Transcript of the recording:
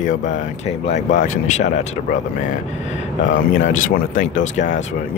By K Black Boxing, and shout out to the brother, man. You know, I just want to thank those guys for, you